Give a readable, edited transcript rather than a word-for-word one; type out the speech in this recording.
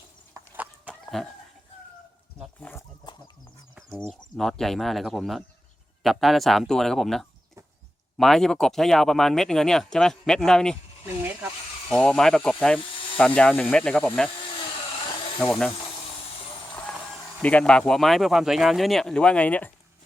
ฮะ น็อตที่เราใช้แบบน็อตนี้ โอ้น็อตใหญ่มากเลยครับผมนะ จับได้ละสามตัวเลยครับผมนะ ไม้ที่ประกบใช้ยาวประมาณเมตรนึงอะเนี่ยใช่ไหมเมตรนึงได้ไหมนี่ 1 เมตรครับ โอ้ไม้ประกบใช้ความยาว1 เมตรเลยครับผมนะ ครับผมนะ มีการบากหัวไม้เพื่อความสวยงามด้วยเนี่ยหรือว่าไงเนี่ย